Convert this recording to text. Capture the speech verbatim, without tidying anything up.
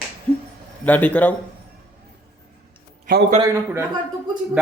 દાઢી કરાવું? હા, હું કરાવી નાખું દાઢી. નકર તું પૂછી.